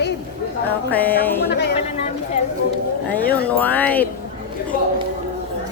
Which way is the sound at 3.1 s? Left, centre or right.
Centre.